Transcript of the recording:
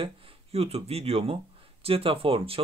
YouTube videomu Cetaform.